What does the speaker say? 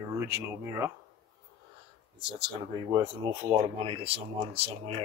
Original mirror. That's going to be worth an awful lot of money to someone somewhere.